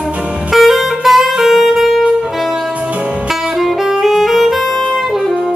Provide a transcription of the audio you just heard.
(no speech)